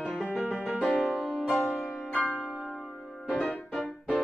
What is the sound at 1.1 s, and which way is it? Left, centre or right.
Music, left.